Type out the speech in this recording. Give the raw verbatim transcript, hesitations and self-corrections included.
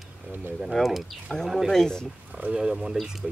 Oyomo iga. Oyomo. Oyomo ndaisi. Oyomo ndaisi.